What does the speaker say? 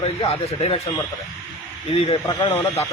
ಆದೇಶ ಡೈರೆಕ್ಷನ್ ಮಾಡ್ತಾರೆ. ಇದೀಗ ಪ್ರಕರಣವನ್ನು ದಾಖಲು.